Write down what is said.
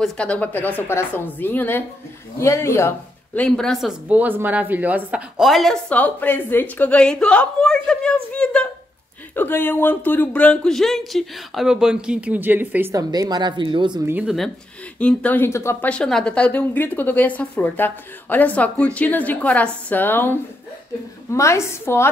Cada um vai pegar o seu coraçãozinho, né? E ali, ó, lembranças boas, maravilhosas, tá? Olha só o presente que eu ganhei do amor da minha vida. Eu ganhei um antúrio branco, gente. Olha meu banquinho que um dia ele fez também, maravilhoso, lindo, né? Então, gente, eu tô apaixonada, tá? Eu dei um grito quando eu ganhei essa flor, tá? Olha só, cortinas de coração, mais fotos.